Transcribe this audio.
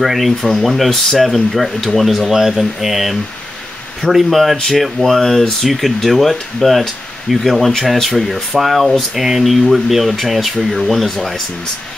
Migrating from Windows 7 directly to Windows 11, and pretty much it was, you could do it, but you could only transfer your files and you wouldn't be able to transfer your Windows license.